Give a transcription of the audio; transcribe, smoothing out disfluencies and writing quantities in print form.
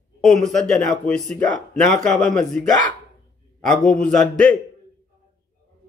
Omusajja n'akwesiga n'akaaba amaziga ag'obuzadde.